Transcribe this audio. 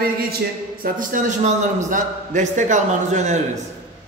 Bilgi için satış danışmanlarımızdan destek almanızı öneririz.